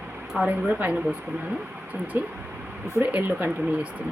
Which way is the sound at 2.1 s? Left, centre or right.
Right.